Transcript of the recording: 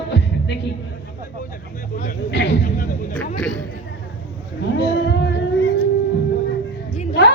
দেখি।